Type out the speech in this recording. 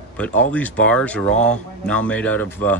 But all these bars are all now made out of